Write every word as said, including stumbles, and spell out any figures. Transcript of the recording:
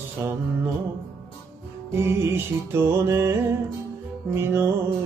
さんのいい人ね、身の。